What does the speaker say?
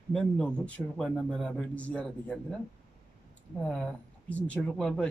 Memnun olduk. Çocuklarla beraber bir ziyarete geldiler. Bizim çocuklar da.